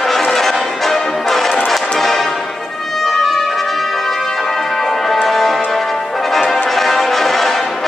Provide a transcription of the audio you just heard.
(no speech)